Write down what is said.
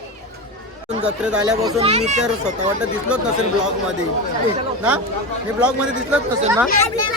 जत्रेत आल्यापासून मी तर स्वतः वाटत दिसलोच नसेल ब्लॉग मध्ये ना, मी ब्लॉग मध्ये दिसलोच नसेल ना.